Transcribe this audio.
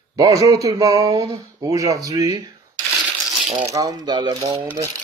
Bonjour tout le monde! Aujourd'hui, on rentre dans le monde.